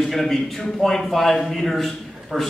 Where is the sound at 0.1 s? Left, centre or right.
Centre.